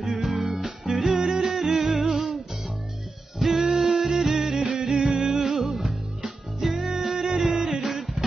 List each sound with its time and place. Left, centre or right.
0.2 s music: centre; by 1.5 s right
1.5 s music: centre
3.6 s music: centre